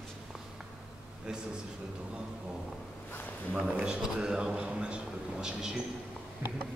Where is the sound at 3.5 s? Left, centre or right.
Right.